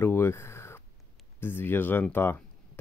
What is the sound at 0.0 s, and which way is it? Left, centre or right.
Speech, left.